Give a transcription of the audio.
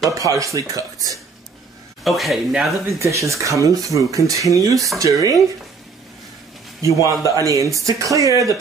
but partially cooked. Okay, now that the dish is coming through, continue stirring. You want the onions to clear, the